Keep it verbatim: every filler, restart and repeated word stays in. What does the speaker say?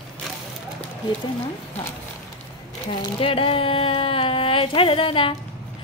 येतो ना? हां.